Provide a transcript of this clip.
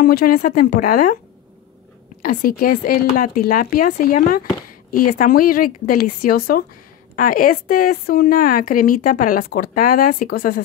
Mucho en esta temporada. Así que es la tilapia, se llama. Y está muy delicioso. Este es una cremita para las cortadas y cosas.